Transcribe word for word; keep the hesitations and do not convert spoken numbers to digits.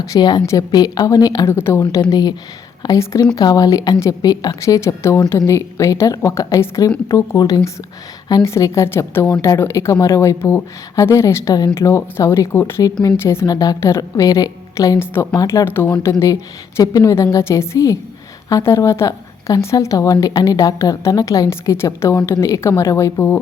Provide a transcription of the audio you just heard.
అక్షయ అని చెప్పి అవని అడుగుతూ ఉంటుంది. ఐస్ క్రీమ్ కావాలి అని చెప్పి అక్షయ్ చెప్తూ ఉంటుంది. వెయిటర్ ఒక ice cream, two cool drinks అని శ్రీకర్ చెప్తూ ఉంటాడు. ఇక మరోవైపు అదే రెస్టారెంట్లో సౌరికు ట్రీట్మెంట్ చేసిన డాక్టర్ వేరే క్లయింట్స్తో మాట్లాడుతూ ఉంటుంది. చెప్పిన విధంగా చేసి ఆ తర్వాత కన్సల్ట్ అవ్వండి అని డాక్టర్ తన క్లయింట్స్కి చెప్తూ ఉంటుంది. ఇక మరోవైపు.